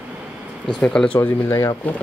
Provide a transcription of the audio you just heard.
इसमें colour choice भी मिल जाएंगे आपको।